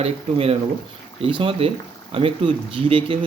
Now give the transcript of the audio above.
আর একটু মেরে নেবো। এই সময়তে আমি একটু জিরেকে।